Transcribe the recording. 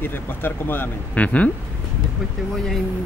Y repostar cómodamente. Después te voy a